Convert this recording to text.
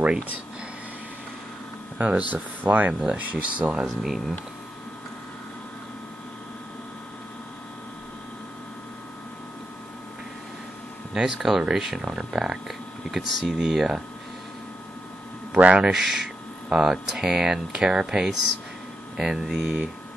Great. Oh, there's a fly in there that she still hasn't eaten. Nice coloration on her back. You could see the brownish tan carapace and the